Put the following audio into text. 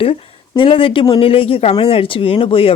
നിലതെറ്റി മുന്നിലേക്ക് കമിഴ്ന്നടിച്ച് വീണുപോയി.